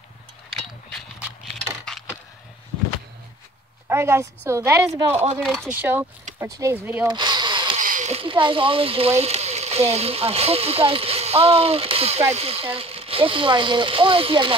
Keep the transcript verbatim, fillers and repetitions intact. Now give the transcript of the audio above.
Alright guys, so that is about all there is to show for today's video. If you guys all enjoyed, then I hope you guys all subscribe to the channel if you are new or if you have not.